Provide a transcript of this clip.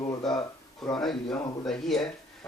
Orada Kur'an'a gidiyor ama burada hiye.